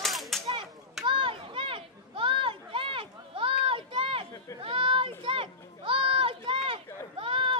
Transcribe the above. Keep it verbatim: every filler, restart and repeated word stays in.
Wojtek! Wojtek! Wojtek! Wojtek! Wojtek! Wojtek!